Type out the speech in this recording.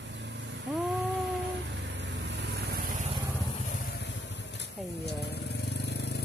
Ah. Ayan.